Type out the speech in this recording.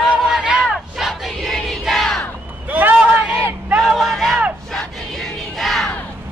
No one out! Shut the uni down! No one in! No one out! Shut the uni down!